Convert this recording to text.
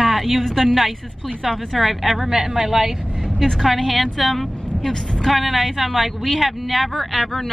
He was the nicest police officer I've ever met in my life. He was kind of handsome. He was kind of nice. I'm like, we have never, ever